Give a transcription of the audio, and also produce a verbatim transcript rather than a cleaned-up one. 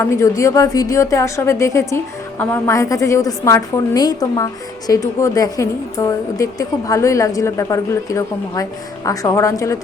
আমি যদিও বা ভিডিওতে আর সবে দেখেছি, আমার মায়ের কাছে যেহেতু স্মার্টফোন নেই তো মা সেইটুকুও দেখেনি। তো দেখতে খুব ভালোই লাগছিলো ব্যাপারগুলো কীরকম হয়। আর শহরাঞ্চলে।